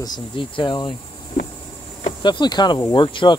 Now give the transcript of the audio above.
Some detailing. Definitely kind of a work truck.